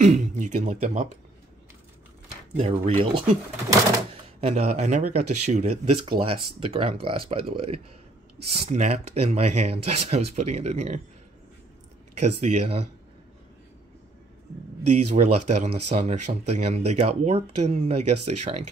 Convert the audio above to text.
You can look them up. They're real. And I never got to shoot it. This glass, the ground glass, by the way, snapped in my hand as I was putting it in here. Because these were left out in the sun or something, and they got warped, and I guess they shrank.